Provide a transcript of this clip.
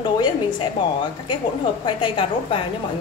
Đối mình sẽ bỏ các cái hỗn hợp khoai tây cà rốt vào nha mọi người.